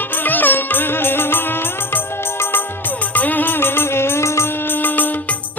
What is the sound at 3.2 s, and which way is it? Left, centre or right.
Music, left.